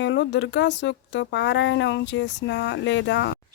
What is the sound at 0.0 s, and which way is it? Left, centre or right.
Speech, left.